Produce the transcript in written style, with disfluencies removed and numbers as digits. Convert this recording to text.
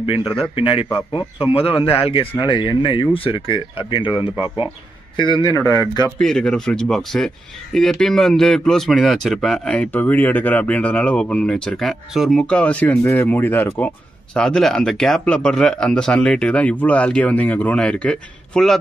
அப்படின்றத பின்னாடி பார்ப்போம். ஸோ முதல் வந்து ஆல்கேஸ்னால என்ன யூஸ் இருக்குது அப்படின்றத வந்து பார்ப்போம். ஸோ இது வந்து என்னோட கப்பி இருக்கிற ஃப்ரிட்ஜ் பாக்ஸு. இது எப்பயுமே வந்து க்ளோஸ் பண்ணி தான் வச்சுருப்பேன். இப்போ வீடியோ எடுக்கிறேன் அப்படின்றதுனால ஓப்பன் பண்ணி வச்சுருக்கேன். ஸோ ஒரு முக்கால்வாசி வந்து மூடி தான் இருக்கும். ஸோ அதில் அந்த கேப்பில் படுற அந்த சன்லைட்டுக்கு தான் இவ்வளோ ஆல்கே வந்து இங்கே க்ரோன் ஆயிருக்கு. ஃபுல்லாக.